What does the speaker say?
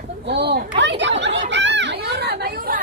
Oh. Ay, di ako makita! Mayura, mayura.